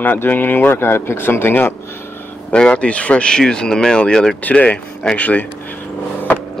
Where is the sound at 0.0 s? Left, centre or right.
Left.